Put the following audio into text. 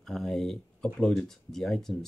I uploaded the items.